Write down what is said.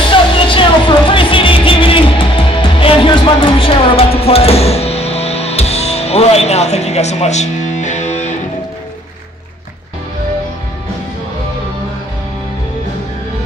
Sub to the channel for a free CD, DVD, and here's my movie trailer about to play right now. Thank you guys so much.